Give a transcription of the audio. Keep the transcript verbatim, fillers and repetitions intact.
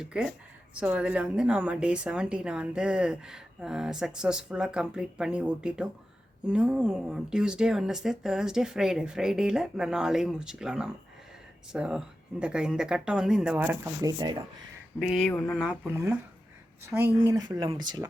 இருக்குது. ஸோ அதில் வந்து நாம் டே செவன்டீனை வந்து சக்ஸஸ்ஃபுல்லாக கம்ப்ளீட் பண்ணி ஓட்டிட்டோம். இன்னும் Tuesday, Wednesday, Thursday, Friday, ஃப்ரைடேயில் நான் நாளையும் முடிச்சுக்கலாம் நம்ம. ஸோ இந்த க இந்த கட்டம் வந்து இந்த வாரம் கம்ப்ளீட் ஆகிடும். அப்படியே ஒன்று ஒன்றா போனோம்னா இங்கேன்னு ஃபுல்லாக முடிச்சிடலாம்.